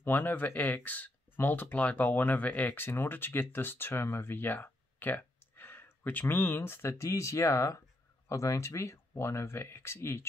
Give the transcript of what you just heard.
1 over x multiplied by 1 over x in order to get this term over here, okay? Which means that these here are going to be 1 over x each.